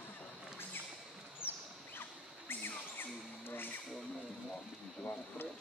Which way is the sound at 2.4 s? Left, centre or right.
Left.